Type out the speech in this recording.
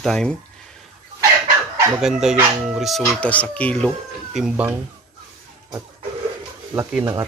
Time, maganda yung resulta sa kilo, timbang, at laki ng